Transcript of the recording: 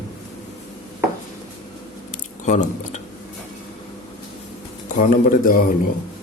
খ নম্বরে দেওয়া হলো।